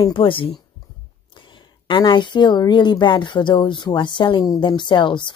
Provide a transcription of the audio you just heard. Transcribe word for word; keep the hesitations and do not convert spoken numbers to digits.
Pussy. And I feel really bad for those who are selling themselves.